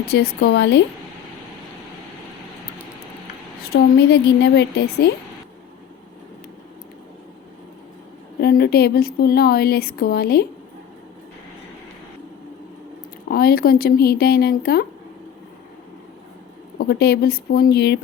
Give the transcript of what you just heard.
చేసుకోవాలి. స్టవ్ మీద గిన్నె పెట్టేసి 2 టేబుల్ స్పూన్ల ఆయిల్ వేసుకోవాలి. ఆయిల్ కొంచెం హీట్ అయినాక 1 టేబుల్ స్పూన్ జీడిపప్పు.